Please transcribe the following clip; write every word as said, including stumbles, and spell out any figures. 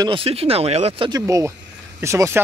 Genocídio não, ela está de boa. E se você